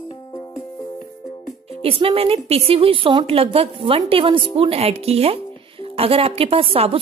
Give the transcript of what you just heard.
इसमें मैंने पिसी हुई सौंठ लगभग 1 table spoon add की है। अगर आपके पास साबुत